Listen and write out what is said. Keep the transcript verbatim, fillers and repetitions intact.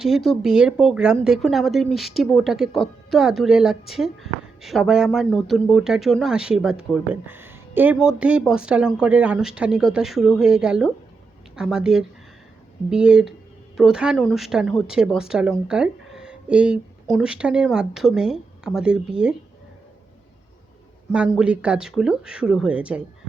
যেহেতু বিয়ের প্রোগ্রাম, দেখুন আমাদের মিষ্টি বউটাকে কত আদুরে লাগছে। সবাই আমার নতুন বউটার জন্য আশীর্বাদ করবেন। এর মধ্যেই বস্ত্রালঙ্কারের আনুষ্ঠানিকতা শুরু হয়ে গেল। আমাদের বিয়ের প্রধান অনুষ্ঠান হচ্ছে বস্ত্রালঙ্কার। এই অনুষ্ঠানের মাধ্যমে আমাদের বিয়ের মাঙ্গলিক কাজগুলো শুরু হয়ে যায়।